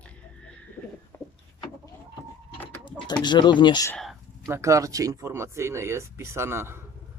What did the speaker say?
Także również na karcie informacyjnej jest pisana.